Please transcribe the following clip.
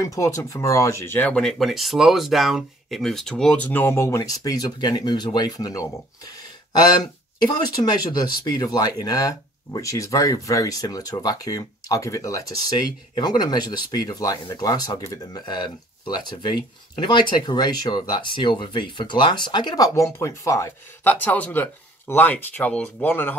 Important for mirages, yeah? When it slows down, it moves towards normal. When it speeds up again, it moves away from the normal. If I was to measure the speed of light in air, which is very, very similar to a vacuum, I'll give it the letter C. If I'm going to measure the speed of light in the glass, I'll give it the letter V. And if I take a ratio of that, C over V, for glass, I get about 1.5. That tells me that light travels 1.5